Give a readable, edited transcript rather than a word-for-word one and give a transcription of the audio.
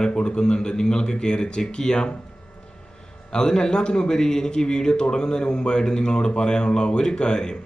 കൊടുക്കുന്നുണ്ട്, നിങ്ങൾക്ക് കയറി ചെക്ക് ചെയ്യാം. അതിനെല്ലാത്തിനുപരി എനിക്ക് ഈ വീഡിയോ തുടങ്ങുന്നതിന് മുമ്പായിട്ട് നിങ്ങളോട് പറയാനുള്ള ഒരു കാര്യം.